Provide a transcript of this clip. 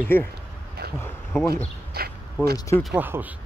Here, I wonder, well, there's two 12s.